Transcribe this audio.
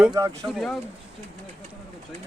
Dur ya. Güneş batana kadar çayını.